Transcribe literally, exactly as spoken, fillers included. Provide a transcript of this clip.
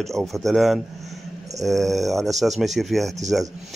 أو فتلان، آه، على أساس ما يصير فيها اهتزاز.